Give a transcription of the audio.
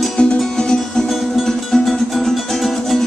(no speech)